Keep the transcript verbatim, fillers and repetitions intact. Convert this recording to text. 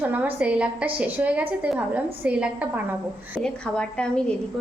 আমার সেরেলাকটা শেষ হয়ে গেছে, তাই ভাবলাম সেরেলাকটা বানাবো। খাবারটা আমি রেডি করে।